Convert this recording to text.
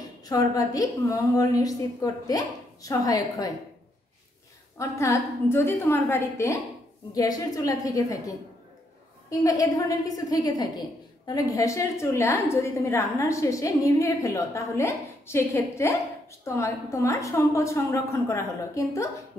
সর্বাধিক মঙ্গল নিশ্চিত করতে সহায়ক হয়। অর্থাৎ যদি তোমার বাড়িতে গ্যাসের চুলা থেকে থাকে কিংবা এ ধরনের কিছু থেকে থাকে, তাহলে গ্যাসের চুলা যদি তুমি রান্নার শেষে নিভিয়ে ফেলো, তাহলে সেক্ষেত্রে তোমার সম্পদ সংরক্ষণ করা হলো। কিন্তু